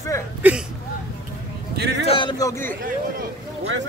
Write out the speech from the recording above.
Get it here. Let me go get it. Where's